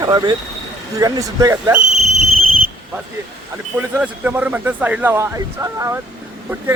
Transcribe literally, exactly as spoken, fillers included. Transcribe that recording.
खराब आहेत. तिघांनी शिट्ट्या घेतल्या बाकी आणि पोलिसांना शिट्ट्या मारून म्हणतात साईडला व्हा. आईच्या गावात. फटके.